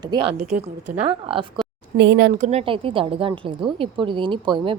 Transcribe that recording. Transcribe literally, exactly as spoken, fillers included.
అందుకే కొడుతున్నా. Of course నేను అనుకున్నట్టయితే ఇది అడుగంటలేదు. ఇప్పుడు దీన్ని పొయ్యి మీద.